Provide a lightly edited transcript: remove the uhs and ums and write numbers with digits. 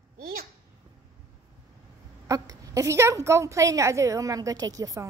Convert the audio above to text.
No. Okay. If you don't go and play in the other room, I'm going to take your phone.